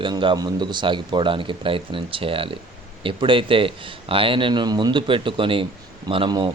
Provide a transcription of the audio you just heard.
విధంగా ముందుకు సాగిపోవడానికి ప్రయత్నం చేయాలి. ఎప్పుడైతే ఆయనను ముందు పెట్టుకొని మనము.